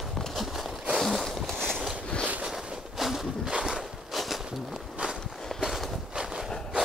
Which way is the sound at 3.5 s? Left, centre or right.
Centre.